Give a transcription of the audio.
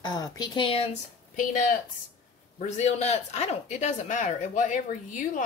Pecans, peanuts, Brazil nuts. It doesn't matter. Whatever you